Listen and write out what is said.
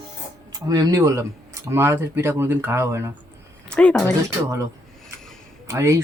আমি এমনি বললাম, আমার হাতের পিঠা কোনোদিন খারাপ হয় না, যথেষ্ট ভালো। আর এই।